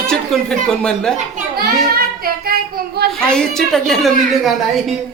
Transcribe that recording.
चिटकून फिटकून म्हणलं मी. काय पण बोल. हाही चिटकलेलं मी निघा नाही.